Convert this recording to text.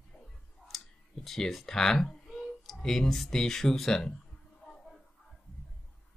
វិទ្យាស្ថាន Institution។